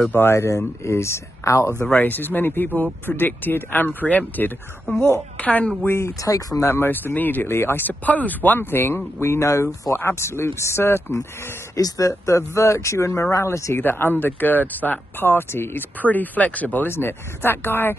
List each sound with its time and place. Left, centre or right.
0.1 s speech: left
1.9 s a woman's voice: left
5.9 s speech: left
6.2 s speech: left
6.7 s speech: left
11.7 s speech: left
13.8 s speech: left